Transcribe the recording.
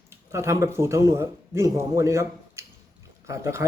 ถ้าทำแบบสูตรทางเหนือยิ่งหอมกว่านี้ครับ ข่าตะไคร้